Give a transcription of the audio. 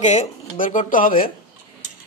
বের করতে হবে।